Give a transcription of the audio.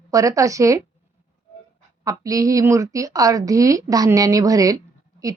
परत असे आपली ही मूर्ती अर्धी धान्याने भरेल.